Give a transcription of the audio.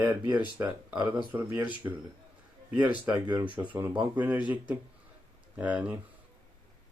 Eğer bir yarışta aradan sonra bir yarış gördü. Bir yarış daha görmüş olsa onu banko önerecektim. Yani.